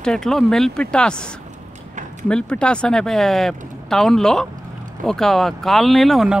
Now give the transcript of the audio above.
స్టేట్లో మిల్పిటాస్ అనే టౌన్లో ఒక కాలనీలో ఉన్నాము.